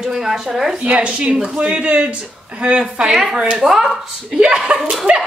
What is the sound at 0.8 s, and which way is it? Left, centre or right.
Speech, right.